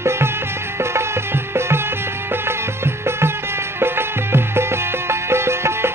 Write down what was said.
(no speech)